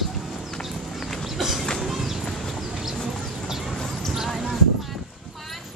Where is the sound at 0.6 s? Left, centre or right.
Centre.